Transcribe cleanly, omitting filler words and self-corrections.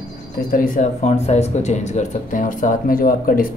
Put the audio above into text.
तो इस तरीके से आप फॉन्ट साइज़ को चेंज कर सकते हैं। और साथ में जो आपका डिस्प्ले।